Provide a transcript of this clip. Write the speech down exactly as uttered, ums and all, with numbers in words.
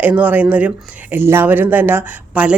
എന്ന് പറയുന്നവരും എല്ലാവരും തന്നെ പല.